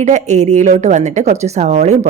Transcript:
ഏരിയയിലോട്ട് വന്നിട്ട് കുറച്ച് സവോളയും.